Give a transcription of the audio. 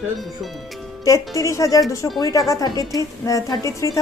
33,220 টাকা, 33।